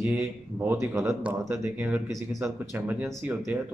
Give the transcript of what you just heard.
ये बहुत ही गलत बात है। देखें, अगर किसी के साथ कुछ इमरजेंसी होती है तो।